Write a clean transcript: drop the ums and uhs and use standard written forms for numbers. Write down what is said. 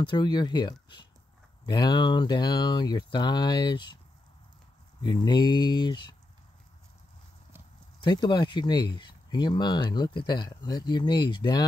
Through your hips, down, down, your thighs, your knees. Think about your knees in your mind. Look at that. Let your knees down.